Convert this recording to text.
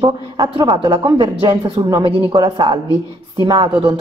Ha trovato la convergenza sul nome di Nicola Salvi, stimato.